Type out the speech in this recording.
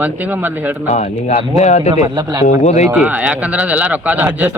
ಒಂದ್ ತಿಂಗಳ ಮೊದ್ಲು ಹೇಳ್ರಿ. ಹಾ, ನಿಂಗ ಅದ್ನೇ ಹೇಳ್ತೈತಿ, ಹೋಗೋದೈತಿ. ಯಾಕಂದ್ರ ಅದೆಲ್ಲ ರೊಕ್ಕ ಅಡ್ಜಸ್ಟ್.